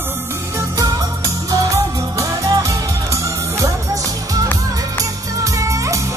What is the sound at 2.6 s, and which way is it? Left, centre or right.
Music, right.